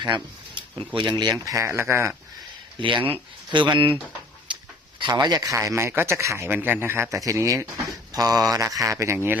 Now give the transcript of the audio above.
ครับ คุณครูยังเลี้ยงแพะแล้วก็ เลี้ยงคือมัน ถามว่าจะขายไหมก็จะขายเหมือนกันนะครับ แต่ทีนี้พอราคาเป็นอย่างนี้